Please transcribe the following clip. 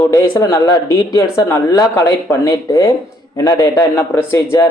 டேஸில் நல்லா டீட்டெயில்ஸை நல்லா கலெக்ட் பண்ணிவிட்டு என்ன டேட்டா, என்ன ப்ரொசீஜர்.